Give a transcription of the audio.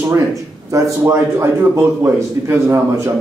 Syringe. That's why I do it both ways. It depends on how much I'm